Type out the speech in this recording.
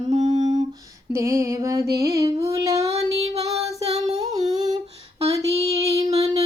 దేవదేవుల నివాసము అది మన.